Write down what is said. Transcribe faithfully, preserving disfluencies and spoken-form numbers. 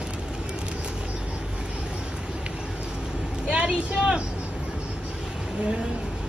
यार ईशा।